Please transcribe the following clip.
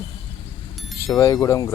Shivaigudem.